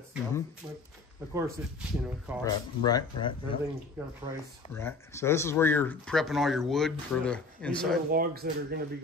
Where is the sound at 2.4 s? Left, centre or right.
Centre.